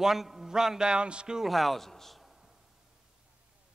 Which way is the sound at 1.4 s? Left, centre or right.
Centre.